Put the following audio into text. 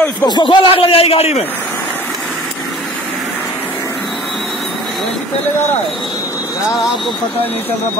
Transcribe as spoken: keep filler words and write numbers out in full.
इसको, इसको खोल, आग लग जाएगी गाड़ी में। पहले जा रहा है यार, आपको पता ही नहीं चल रहा।